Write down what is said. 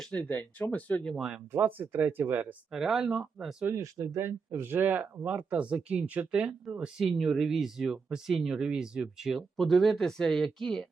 День, що ми сьогодні маємо? 23 вересня. Реально на сьогоднішній день вже варто закінчити осінню ревізію бджіл, подивитися, які